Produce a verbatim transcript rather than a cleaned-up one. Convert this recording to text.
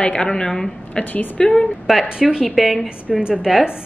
Like, I don't know, a teaspoon, but two heaping spoons of this.